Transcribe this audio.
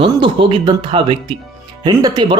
ನೊಂದು ಹೋಗಿದ್ದಂತಹ ವ್ಯಕ್ತಿ. ಹೆಂಡತಿ.